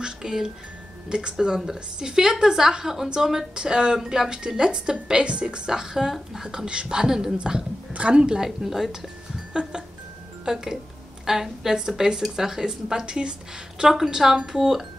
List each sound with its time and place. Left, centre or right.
0.0 s music: centre
1.0 s a woman's voice: right
5.7 s speech: centre
6.4 s a woman's voice: centre
7.0 s speech: centre
7.9 s a sound: right
8.2 s a woman's voice: right
8.5 s speech: centre
9.5 s a woman's voice: right
10.4 s speech: centre
13.8 s speech: centre